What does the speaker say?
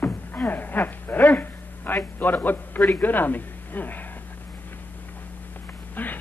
That's better. I thought it looked pretty good on me.